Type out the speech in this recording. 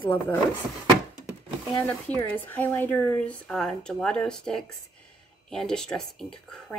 Love those. And up here is highlighters, gelato sticks, and Distress Ink